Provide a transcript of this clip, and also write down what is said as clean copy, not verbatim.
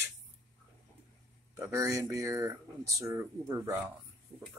Bavarian beer, Unser Uberbraun.